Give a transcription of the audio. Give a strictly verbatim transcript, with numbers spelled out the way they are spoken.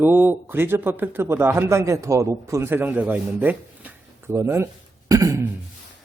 요 그리즈 퍼펙트보다 한 단계 더 높은 세정제가 있는데 그거는.